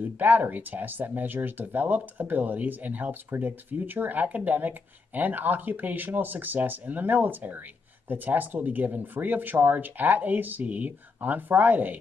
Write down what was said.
Battery test that measures developed abilities and helps predict future academic and occupational success in the military. The test will be given free of charge at AC on Friday.